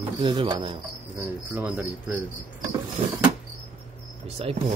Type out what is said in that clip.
이쁜 애들 많아요. 이런 애들, 블루만다린 이쁜 애들도 있고. 이 사이퍼.